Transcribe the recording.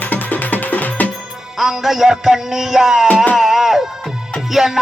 அங்கையர் கண்ணியா என்.